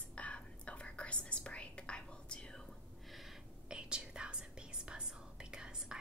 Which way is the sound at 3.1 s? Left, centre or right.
Centre.